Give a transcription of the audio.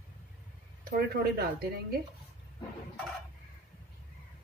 थोड़ी थोड़ी डालते रहेंगे।